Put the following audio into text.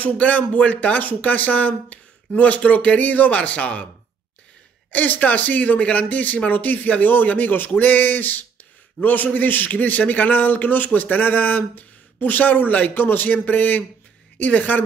Su gran vuelta a su casa nuestro querido Barça. Esta ha sido mi grandísima noticia de hoy, amigos culés. No os olvidéis suscribirse a mi canal, que no os cuesta nada, pulsar un like como siempre y dejarme.